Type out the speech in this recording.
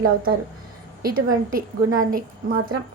అవుతారు. ఇటువంటి గుణాన్ని మాత్రం.